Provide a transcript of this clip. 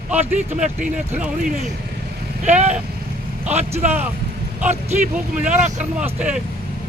آڈی کمیٹی نے، کھنوری نے ایہہ اج دا ارتھی پھوک مظاہرہ کرن واسطے۔